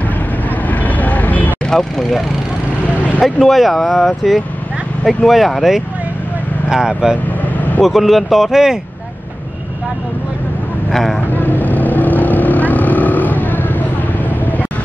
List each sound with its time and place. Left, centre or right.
0.7 s vehicle: left
1.7 s speech: centre
10.9 s speech: centre
11.3 s vehicle: left